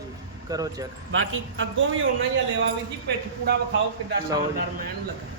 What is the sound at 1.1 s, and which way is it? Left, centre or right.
Speech, right.